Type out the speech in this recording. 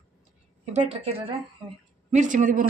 हे बॅटर केलेलं आहे. मिरचीमध्ये भरून.